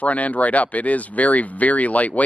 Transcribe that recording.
Front end right up. It is very, very lightweight.